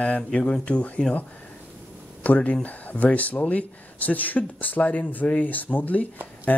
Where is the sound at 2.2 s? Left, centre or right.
Left.